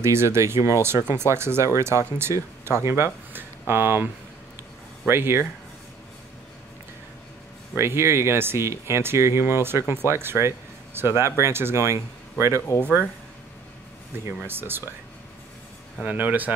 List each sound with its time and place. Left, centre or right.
0.0 s speech: right
7.7 s speech: right
14.4 s speech: right
16.0 s speech: right